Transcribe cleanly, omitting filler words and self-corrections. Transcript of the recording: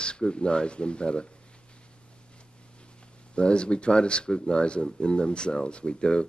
Scrutinize them better. But as we try to scrutinize them in themselves, we do.